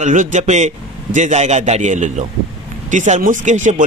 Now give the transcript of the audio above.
লজ্জা পেয়ে যে জায়গায় দাঁড়িয়ে রইল। টিচার মুচকি হেসে।